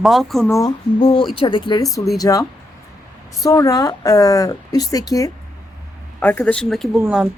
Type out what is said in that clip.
Balkonu, bu içeridekileri sulayacağım. Sonra üstteki arkadaşımdaki bulunan